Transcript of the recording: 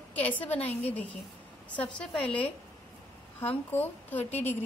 कैसे बनाएंगे देखिए, सबसे पहले हमको 30 डिग्री।